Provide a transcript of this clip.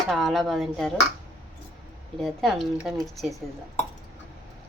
చాలా బాగా తింటారు. ఇదైతే అంతా మిక్స్ చేసేద్దాం.